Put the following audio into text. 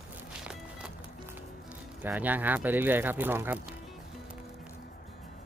ก็ย่างหาไปเรื่อยๆครับพี่น้องครับ